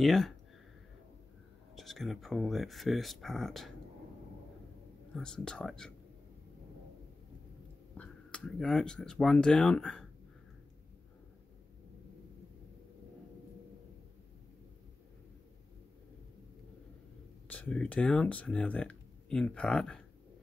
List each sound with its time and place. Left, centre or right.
0.0 s speech: centre
1.8 s speech: centre
5.1 s speech: centre
8.0 s speech: centre
17.5 s speech: centre